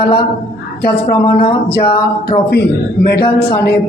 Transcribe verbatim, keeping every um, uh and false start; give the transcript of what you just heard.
त्याचप्रमाणे ज्या trophy, medals आणि.